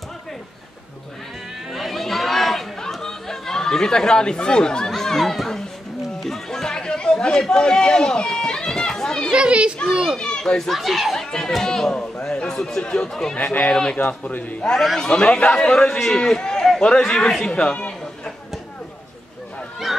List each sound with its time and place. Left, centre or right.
1.7 s chatter: centre
6.2 s music: centre
7.4 s speech: centre
9.3 s a child's voice: right
10.1 s children playing: centre
10.7 s speech: centre
11.2 s a man's voice: centre
13.4 s speech: left
15.0 s a man's voice: centre
17.7 s a sound: left